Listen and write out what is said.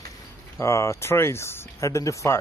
Traits identified.